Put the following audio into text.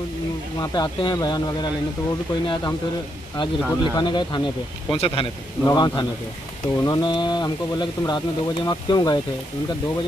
वहाँ पे आते हैं बयान वगैरह लेने, तो वो भी कोई नहीं आया। तो हम फिर आज रिपोर्ट लिखाने गए थाने पे। कौन से थाने पे? नौगांव थाने पे। तो उन्होंने हमको बोला कि तुम रात में 2 बजे वहाँ क्यों गए थे? तो उनका 2 बजे।